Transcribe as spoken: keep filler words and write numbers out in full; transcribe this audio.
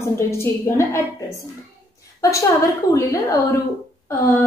Concentrate ചെയ്യുകയാണ് at present. പക്ഷെ അവർക്കുള്ളിൽ ഒരു